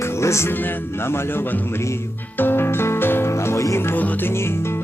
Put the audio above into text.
Лизне намальовану мрію на моїм полотні.